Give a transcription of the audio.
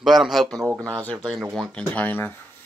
But I'm hoping to organize everything into one container.